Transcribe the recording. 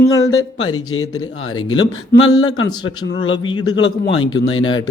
നിങ്ങളുടെ പരിചയത്തിൽ ആരെങ്കിലും നല്ല കൺസ്ട്രക്ഷനുള്ള വീടുകളൊക്കെ വാങ്ങിക്കുന്നതിനായിട്ട്